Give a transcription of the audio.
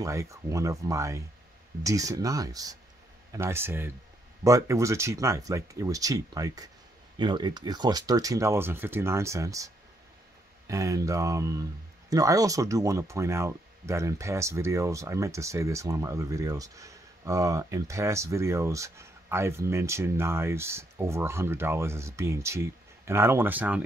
Like one of my decent knives. And I said, but it was a cheap knife. Like, it was cheap. Like, you know, it cost $13.59. And, you know, I also do want to point out that in past videos, I meant to say this in one of my other videos, in past videos, I've mentioned knives over $100 as being cheap. And I don't want to sound